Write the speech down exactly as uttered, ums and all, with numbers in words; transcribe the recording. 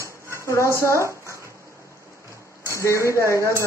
थोड़ा सा ग्रेवी रहेगा।